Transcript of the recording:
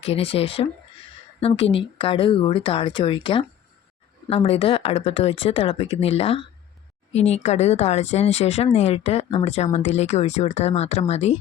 അതിന് ശേഷം നമുക്കിനി കടുക് കൂടി താളിച്ചൊഴിക്കാം. നമ്മളിത് അടുപ്പത്ത് വെച്ച് തിളപ്പിക്കുന്നില്ല. ഇനി കടുക് താളിച്ചതിന് ശേഷം നേരിട്ട് നമ്മുടെ ചമ്മന്തിയിലേക്ക് ഒഴിച്ചു കൊടുത്താൽ മാത്രം മതി.